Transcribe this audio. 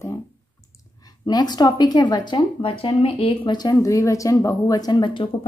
Next topic है वचन। वचन में एक वचन, द्विवचन, बहुवचन बच्चों को।